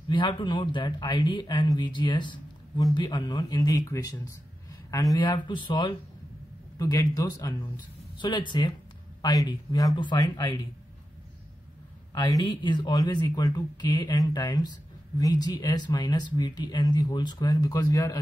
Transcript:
We have to note that ID and VGS would be unknown in the equations, and we have to solve to get those unknowns. So let's say ID, we have to find ID. ID is always equal to Kn times VGS minus VTN the whole square, because we are